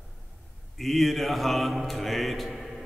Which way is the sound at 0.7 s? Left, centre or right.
Centre.